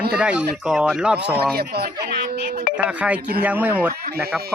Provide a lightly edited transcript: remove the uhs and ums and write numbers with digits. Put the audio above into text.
จะได้อีกก่อนรอบสอง ถ้าใครกินยังไม่หมดนะครับ